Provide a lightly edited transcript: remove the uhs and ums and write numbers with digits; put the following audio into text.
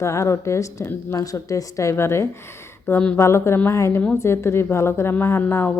তো আরও টেস্ট, মাংসর টেস্টটাই বাড়ে। তো আমি ভালো করে মাহাই নেবো, যেহেতু ভালো করে মাহান না।